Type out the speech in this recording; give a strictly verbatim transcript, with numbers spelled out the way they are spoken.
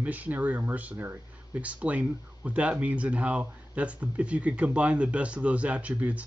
Missionary or mercenary. We explain what that means and how that's the, if you could combine the best of those attributes,